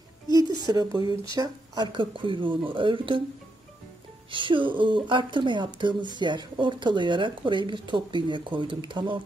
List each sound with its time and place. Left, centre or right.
0.4 s a sound: centre
1.3 s speech: centre
4.3 s speech: centre